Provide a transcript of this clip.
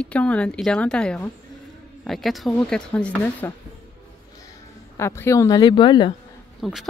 Il est à l'intérieur, hein, à 4,99 €. Après, on a les bols. Donc je